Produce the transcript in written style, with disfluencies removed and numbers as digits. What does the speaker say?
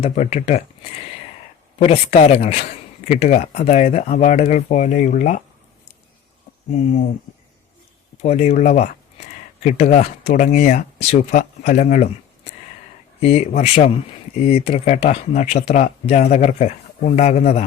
ബന്ധപ്പെട്ടിട്ട് പുരസ്കാരങ്ങൾ കിട്ടുക, അതായത് അവാർഡുകൾ പോലെയുള്ളവ കിട്ടുക തുടങ്ങിയ ശുഭഫലങ്ങളും ഈ വർഷം ഈ തൃക്കേട്ട നക്ഷത്ര ജാതകർക്ക് ഉണ്ടാകുന്നതാണ്.